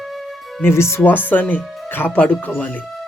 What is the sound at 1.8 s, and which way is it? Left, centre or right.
Music, left.